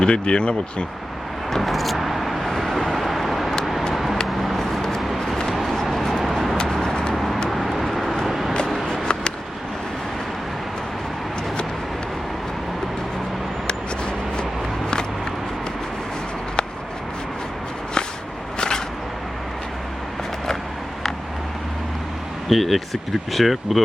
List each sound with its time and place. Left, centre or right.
0.0 s speech: left
1.5 s vehicle: centre
4.9 s a sound: centre
5.7 s vehicle: centre
6.8 s vehicle: left
7.1 s vehicle: centre
8.9 s vehicle: left
22.4 s speech: centre